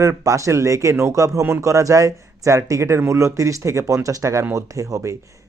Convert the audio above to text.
পাশের লেকে নৌকা ভ্রমণ করা যায়, যার টিকিটের মূল্য 30 থেকে 50 টাকার মধ্যে হবে।